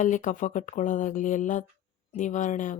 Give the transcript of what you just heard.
ಅಲ್ಲಿ ಕಫ ಕಟ್ಕೊಳ್ಳೋದಾಗಲಿ ಎಲ್ಲ ನಿವಾರಣೆ.